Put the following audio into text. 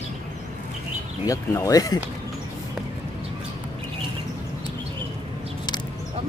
Nhấc nổi.